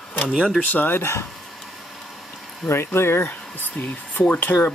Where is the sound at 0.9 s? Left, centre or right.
Left.